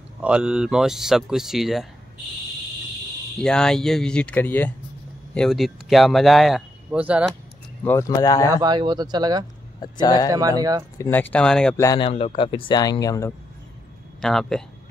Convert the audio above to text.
Almost सब कुछ चीज़ है। यहाँ आइए, विजिट करिए। ये उदित, क्या मज़ा आया? बहुत सारा, बहुत मज़ा आया। यहाँ पर आके बहुत अच्छा लगा। अच्छा है, नेक्स्ट टाइम आने का, फिर नेक्स्ट टाइम आने का प्लान है हम लोग का, फिर से आएंगे हम लोग यहाँ पे।